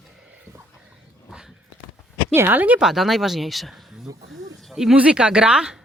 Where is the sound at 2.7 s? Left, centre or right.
Centre.